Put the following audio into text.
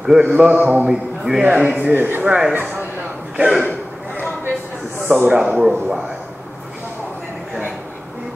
Good luck, homie. You ain't beating this. Right. Okay. It's sold out worldwide. Okay.